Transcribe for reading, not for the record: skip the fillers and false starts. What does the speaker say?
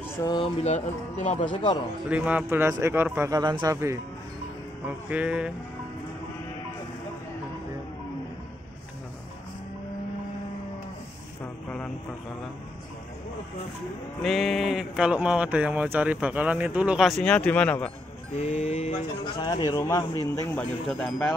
15 ekor. 15 ekor bakalan sapi. Oke. Bakalan. Ini kalau mau ada yang mau cari bakalan itu lokasinya di mana, Pak? Saya di rumah Mlinting Banyurejo Tempel.